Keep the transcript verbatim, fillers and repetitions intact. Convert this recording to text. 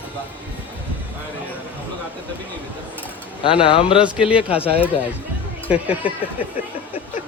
अरे यार, हम लोग आते तभी नहीं लेते। हाँ ना, आमरस के लिए खास आए थे आज।